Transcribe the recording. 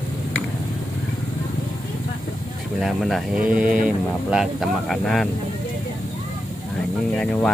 Bismillahirrahmanirrahim. Maaflah kita makanan. Nah, ini ngarannya.